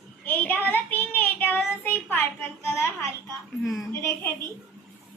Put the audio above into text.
এইটা হলো পিঙ্ক, এইটা হলো সেই পার্পল কালার হালকা। রেখে দিই।